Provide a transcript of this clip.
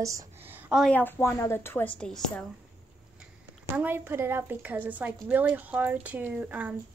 I only have one other twisty, so I'm going to put it up because it's like really hard to